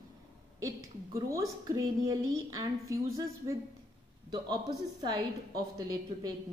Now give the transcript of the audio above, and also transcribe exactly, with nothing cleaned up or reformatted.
It grows cranially and fuses with the opposite side of the lateral plate.